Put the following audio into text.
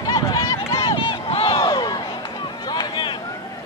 Try again.